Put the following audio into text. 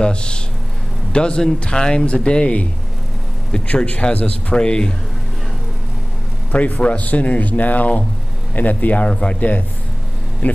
Us dozen times a day, the church has us pray, pray for us sinners now and at the hour of our death. And